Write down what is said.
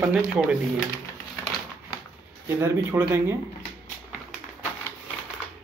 अपन ने छोड़ दिए, इधर भी छोड़ देंगे।